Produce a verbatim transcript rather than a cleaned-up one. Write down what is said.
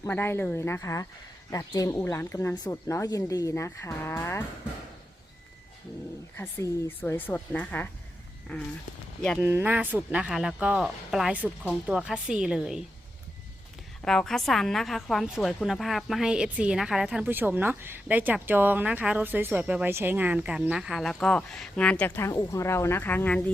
มาได้เลยนะคะ ดาบเจมส์อูหลานกำนันสุดเนาะยินดีนะคะ นี่คัสซีสวยสดนะคะ อ่ายันหน้าสุดนะคะ แล้วก็ปลายสุดของตัวคัสซีเลย เราคัดสรรนะคะ ความสวยคุณภาพมาให้ FC นะคะ และท่านผู้ชมเนาะได้จับจองนะคะ รถสวยๆ ไปไว้ใช้งานกันนะคะ แล้วก็งานจากทางอู่ของเรานะคะ งานดี